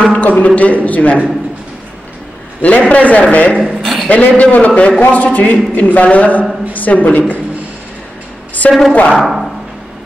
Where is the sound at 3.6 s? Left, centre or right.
Centre.